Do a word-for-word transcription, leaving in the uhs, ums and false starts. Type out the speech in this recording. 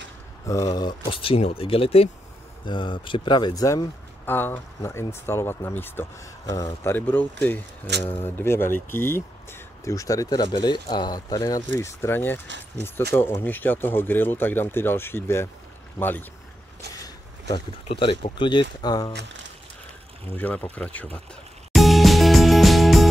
Ostříhnout igelity, připravit zem a nainstalovat na místo. Tady budou ty dvě veliký, ty už tady teda byly a tady na druhé straně místo toho ohniště a toho grilu tak dám ty další dvě malý. Tak jdu to tady poklidit a můžeme pokračovat.